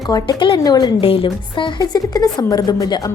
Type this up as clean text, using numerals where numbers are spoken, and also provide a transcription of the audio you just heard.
കോട്ടക്കൽ എന്നോളുണ്ടേലും സാഹചര്യത്തിന്റെ സമ്മർദ്ദം മൂലം.